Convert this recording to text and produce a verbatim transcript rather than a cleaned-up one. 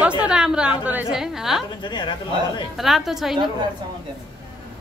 कस्तो राम्रो आउँदो रहेछ है, हँ? रातो छैन।